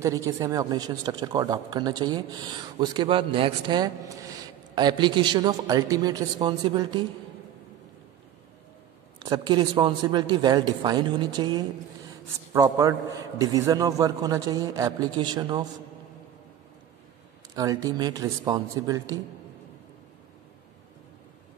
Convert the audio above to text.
तरीके से हमें ऑर्गेनाइजेशन स्ट्रक्चर को अडॉप्ट करना चाहिए। उसके बाद नेक्स्ट है application of ultimate responsibility. सबकी responsibility well defined होनी चाहिए, proper division of work होना चाहिए, application of ultimate responsibility.